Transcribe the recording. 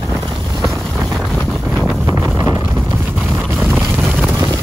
(no speech)